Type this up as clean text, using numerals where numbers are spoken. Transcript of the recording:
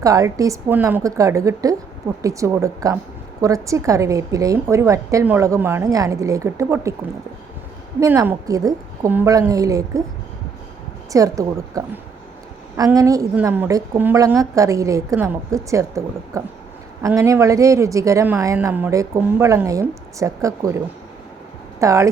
1/4 teaspoon നമുക്ക് കടുകിട്ട് പൊട്ടിച്ചു കൊടുക്കാം. കുറച്ച് കറിവേപ്പിലയും ഒരു വറ്റൽ മുളകുമാണ് ഞാനിതിലേക്കിട്ട് പൊട്ടിക്കുന്നത്. ഇനി നമുക്കിത് കുമ്പളങ്ങയിലേക്ക് ചേർത്ത് കൊടുക്കാം. അങ്ങനെ ഇത് നമ്മുടെ കുമ്പളങ്ങ കറിയിലേക്ക് നമുക്ക് ചേർത്ത് കൊടുക്കാം. അങ്ങനെ വളരെ രുചികരമായ നമ്മുടെ കുമ്പളങ്ങയും ചക്കക്കുരുവും താളി.